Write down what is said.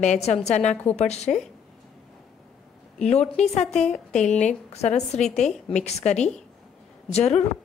2 ચમચા નાખવું પડશે. લોટની સાથે તેલને સરસ રીતે મિક્સ કરી જરૂર.